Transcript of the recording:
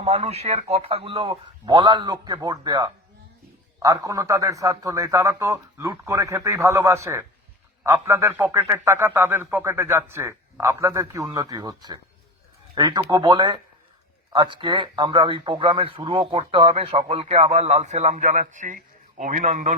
মানুষের কথাগুলো বলার লোককে ভোট দেয়া, আর কোনো তাদের স্বার্থ নেই। তারা তো লুট করে খেতেই ভালোবাসে। আপনাদের পকেটের টাকা তাদের পকেটে যাচ্ছে, আপনাদের কি উন্নতি হচ্ছে? এইটুকু বলে আজকে আমরা ওই প্রোগ্রামের শুরুও করতে হবে। সকলকে আবার লাল সেলাম জানাচ্ছি, অভিনন্দন।